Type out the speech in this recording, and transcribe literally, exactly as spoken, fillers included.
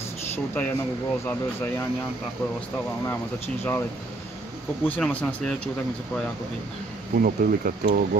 Šuta jednog u gol zabili za jedan jedan, tako je ostalo, ali nemamo za čim žaliti. Fokusiramo se na sljedeću utakmicu koja je jako bitna. Puno prilika to.